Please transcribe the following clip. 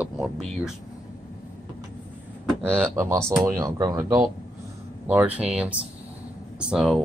Couple more beers. I'm also, you know, a grown adult, large hands. So.